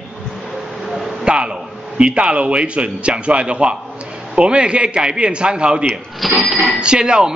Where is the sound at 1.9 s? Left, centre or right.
Right.